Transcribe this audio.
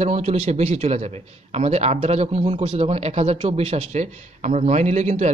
1039-এ বেশি চলে যাবে। আমাদের 8 দ্বারা যখন গুণ করছে তখন 1024 আসছে, আমরা 9 নিলে কিন্তু এর